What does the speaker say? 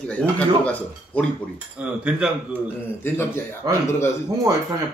약간 들어가서 보리. 된장 그 된장찌개 약간 들어가서. 홍어 알탕에.